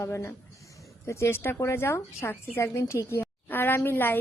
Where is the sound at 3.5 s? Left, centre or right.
Left.